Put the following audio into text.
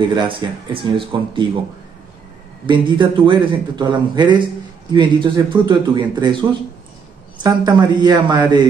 De gracia, el Señor es contigo. Bendita tú eres entre todas las mujeres, y bendito es el fruto de tu vientre, Jesús. Santa María, Madre de